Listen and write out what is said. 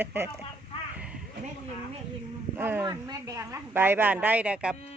แม่อิน แม่อิน แม่แดงแล้ว ไปบ้านใดได้กับ